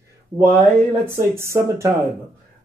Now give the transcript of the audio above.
Why? Let's say it's summertime.